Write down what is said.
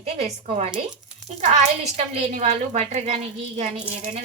అయితే వేసుకోవాలి. ఇంకా ఆయిల్ ఇష్టం లేని వాళ్ళు బటర్ కానీ గీ కానీ ఏదైనా.